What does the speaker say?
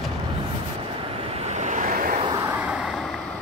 (no speech)